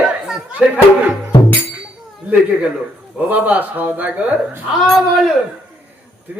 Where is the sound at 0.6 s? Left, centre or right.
Right.